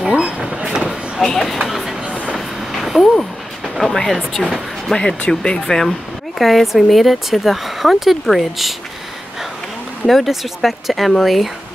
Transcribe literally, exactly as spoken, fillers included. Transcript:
Oh. Oh, my head is too, my head too big, fam. All right, guys, we made it to the Haunted Bridge. No disrespect to Emily.